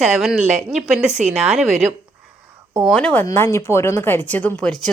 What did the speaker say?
ചെലവനല്ലേ. ഇനിയിപ്പോൾ എൻ്റെ സിനാന് വരും. ഓന് വന്നാൽ ഇനിയിപ്പോൾ ഓരോന്ന് കരിച്ചതും പൊരിച്ചതും.